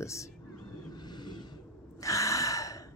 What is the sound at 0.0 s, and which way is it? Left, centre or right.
Speech, left.